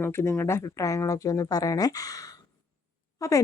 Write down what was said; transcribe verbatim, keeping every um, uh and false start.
നോക്കി നിങ്ങളുടെ അഭിപ്രായങ്ങളൊക്കെ ഒന്ന് പറയണേ. അപ്പോൾ.